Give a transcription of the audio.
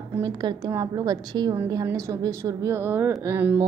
उम्मीद करती हूँ आप लोग अच्छे ही होंगे। हमने सुबह सुरभि और।